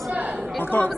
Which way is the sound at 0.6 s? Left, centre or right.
Left.